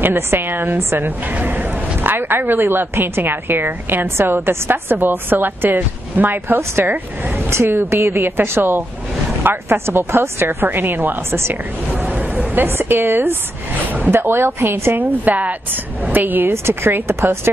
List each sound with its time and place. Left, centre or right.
0.0 s a woman's voice: right
4.2 s a woman's voice: right
7.4 s a woman's voice: right
11.9 s a sound: right
12.6 s a woman's voice: right
16.6 s speech: right